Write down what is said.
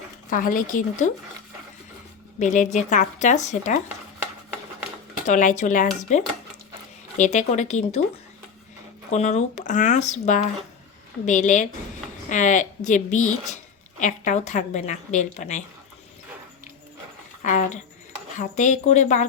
তাহলে কিন্তু বেলের যে কাতটা সেটা তলায় চলে আসবে। এতে করে কিন্তু কোনোরূপ আঁশ বা বেলের যে বীজ একটাও থাকবে না বেলপানায়। আর হাতে করে বার।